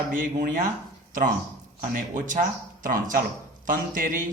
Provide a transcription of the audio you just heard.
2 ગુણ્યા 3 અને ઓછા 3. ચાલો, 3 તેરી.